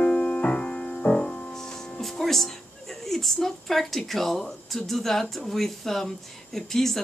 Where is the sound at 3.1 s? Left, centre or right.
Centre.